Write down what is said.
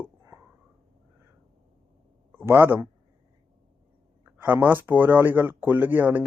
വാദം ഹമാസ് പോരാളികൾ കൊല്ലുകയാണെങ്കിൽ.